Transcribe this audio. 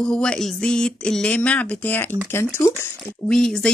وهو الزيت اللامع بتاع انكانتو. وزي.